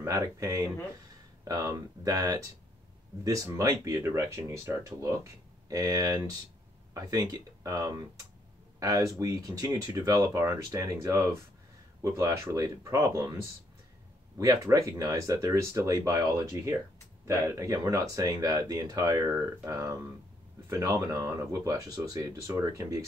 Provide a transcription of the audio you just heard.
Traumatic pain, that this might be a direction you start to look. And I think as we continue to develop our understandings of whiplash-related problems, we have to recognize that there is still a biology here. That, again, we're not saying that the entire phenomenon of whiplash-associated disorder can be